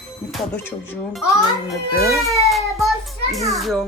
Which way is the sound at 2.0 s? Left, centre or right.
Centre.